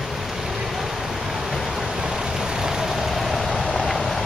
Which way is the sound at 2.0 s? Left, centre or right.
Centre.